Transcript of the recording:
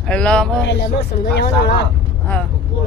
Lawm. Lawv muab xoom ntawd yog no los.